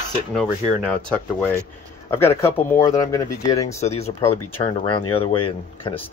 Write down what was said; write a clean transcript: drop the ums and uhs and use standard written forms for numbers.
Sitting over here now, tucked away. I've got a couple more that I'm going to be getting, so these will probably be turned around the other way and kind of